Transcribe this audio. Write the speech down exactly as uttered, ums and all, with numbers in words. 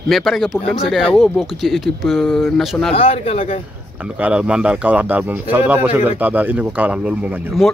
Mais pare nga pour dem CEDEAO, bokk ci équipe nationale bi? En tout cas daal, man daal, Kaolack daal moom, sa drapeau chef de l'État daal, indi ko Kaolack, loolu moom a ñor. Moo.